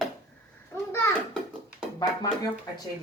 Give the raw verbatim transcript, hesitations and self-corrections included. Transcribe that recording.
Bundan. Bakmak yok, aç.